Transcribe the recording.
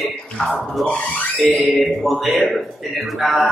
A futuro poder tener una.